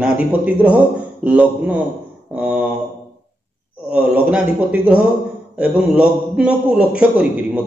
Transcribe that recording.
ଲଗ୍ନାଧିପତି ଗ୍ରହ, ଲଗ୍ନାଧିପତି ଗ୍ରହ ଏବଂ ଲଗ୍ନକୁ ଲକ୍ଷ୍ୟ କରିକିରି।